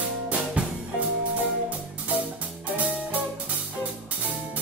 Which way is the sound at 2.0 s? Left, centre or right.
Right.